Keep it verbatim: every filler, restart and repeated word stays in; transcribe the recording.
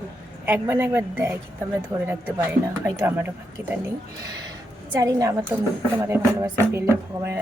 একবার না একবার দেয়, কিন্তু আমরা ধরে রাখতে পারি না। হয়তো আমারও ভাগ্যটা নেই, জানি না। আমার তো তোমাদের ভালোবাসা পেলে ভগবানের।